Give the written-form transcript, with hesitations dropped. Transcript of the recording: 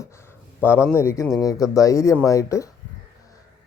പറന്നിരിക്കും. നിങ്ങൾക്ക് ധൈര്യമായിട്ട്.